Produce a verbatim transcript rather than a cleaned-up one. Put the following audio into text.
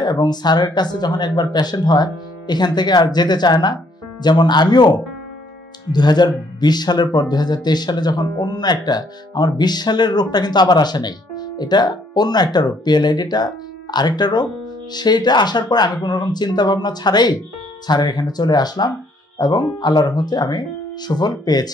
এবং স্যারের কাছে যখন একবার পেশেন্ট হয় এখান থেকে আর যেতে চায় না। যেমন আমিও দুই হাজার বিশ সালের পর দুই হাজার তেইশ সালে যখন অন্য একটা, আমার বিশ সালের রোগটা কিন্তু আবার আসে নাই, এটা অন্য একটা রোগ, পিএলআইডিটা আরেকটা রোগ, সেইটা আসার পরে আমি কোনো রকম চিন্তা ভাবনা ছাড়াই স্যারের এখানে চলে আসলাম এবং আল্লাহর রহমতে আমি সুফল পেয়েছি।